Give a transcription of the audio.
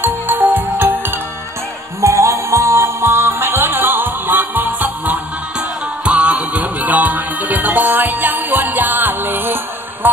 มองมองมองไม่เอิญลองอยากมองสักหน่อย ตาคนเดียวไม่ดอยจะเป็นตะบอยยังยวนยาเล